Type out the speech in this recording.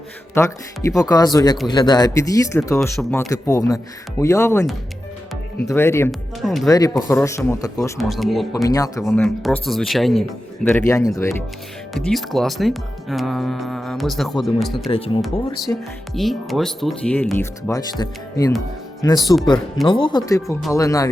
Так, і показую, як виглядає під'їзд для того, щоб мати повне уявлення. Двері, ну, двері по-хорошому також можна було б поміняти, вони просто звичайні дерев'яні двері. Під'їзд класний. Ми знаходимося на третьому поверсі, і ось тут є ліфт. Бачите, він не супер нового типу, але навіть.